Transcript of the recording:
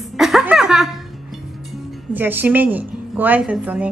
じゃあ締めにご挨拶お願